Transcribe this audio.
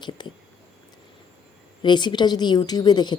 খেতে। রেসিপিটা যদি ইউটিউবে দেখে।